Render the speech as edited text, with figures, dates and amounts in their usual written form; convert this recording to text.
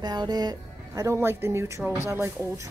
About it. I don't like the new trolls. I like old.